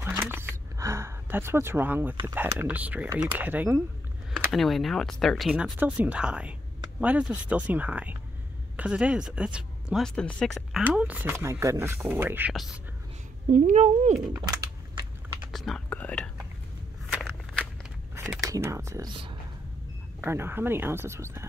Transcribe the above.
That's what's wrong with the pet industry. Are you kidding? Anyway, now it's 13. That still seems high. Why does this still seem high? Because it is. It's less than 6 ounces, my goodness gracious. No. It's not good. 15 ounces. Or no, how many ounces was that?